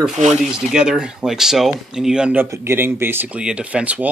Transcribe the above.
Or four of these together, like so, and you end up getting basically a defense wall.